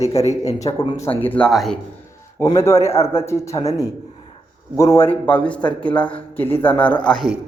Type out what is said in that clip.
अधिकारी यांच्याकडून सांगितलं आहे. उमेदवारी अर्जाची छाननी गुरुवारी 22 तारखेला केली जाणार आहे.